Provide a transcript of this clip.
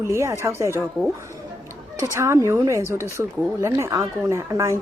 460ကျော်ကိုတခြားမျိုးနွယ်စုတစုကိုလက်နက်အားကိုးနဲ့အနိုင်